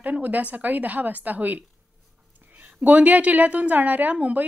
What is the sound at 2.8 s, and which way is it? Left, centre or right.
A woman's voice, right.